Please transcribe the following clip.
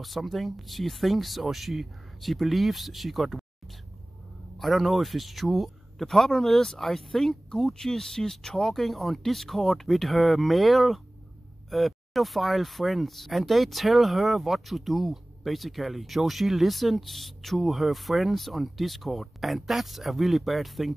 Or something. She thinks or she believes she got raped. I don't know if it's true. The problem is, I think Gucci, she's talking on Discord with her male pedophile friends, and they tell her what to do, basically. So she listens to her friends on Discord, and that's a really bad thing.